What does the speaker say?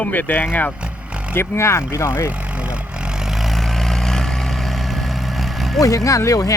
เวียดแดงครับ เก็บงานพี่น้องเอ้ยนี่ครับ โอ้ยเฮ็ดงานเร็วแฮ